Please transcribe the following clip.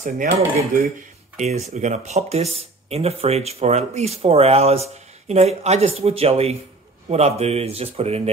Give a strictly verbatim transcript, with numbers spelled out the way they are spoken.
So now what we're gonna do is we're gonna pop this in the fridge for at least four hours. You know, I just, with jelly, what I do is just put it in there.